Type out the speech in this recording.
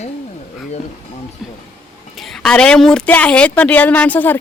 Real माणसं. अरे, मूर्ती आहेत पण रिअल माणसासारखी.